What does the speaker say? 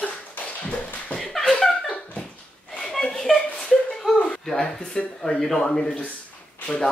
I can't do it. Do I have to sit? Oh, you don't want me to just go down?